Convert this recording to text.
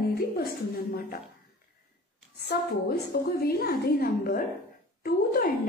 అనేది వస్తుందన్నమాట. సపోజ్ ఒకవేళ అదే నంబర్ 2తో ఎండ్